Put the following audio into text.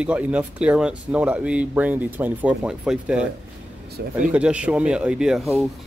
We got enough clearance now that we bring the 24.5 there. So and you could just show me an idea how.